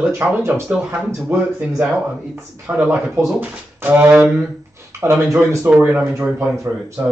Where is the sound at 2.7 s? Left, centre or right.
Centre.